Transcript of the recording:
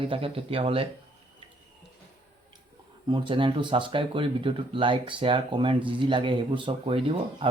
থাকে, তেতিয়াহ'লে মোৰ চেনেলটো ছাবস্ক্ৰাইব কৰি ভিডিঅ'টোত like, share, comment যি যি লাগে সেইবোৰ চব কৰি দিব। আৰু।